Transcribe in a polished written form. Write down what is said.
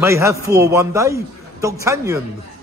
May have four one day. Dogtanian.